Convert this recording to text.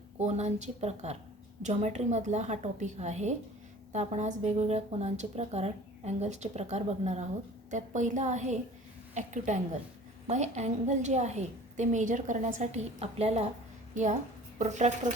कोनांचे प्रकार. जॉमेट्रीमधला हा टॉपिक आहे. तर आपण आज वेगवेगळ्या कोनांचे प्रकार, अँगल्सचे प्रकार बघणार आहोत. त्यात पहिला आहे ॲक्यूट अँगल. मग हे अँगल जे आहे ते मेजर करण्यासाठी आपल्याला या प्रोट्रॅक्टर.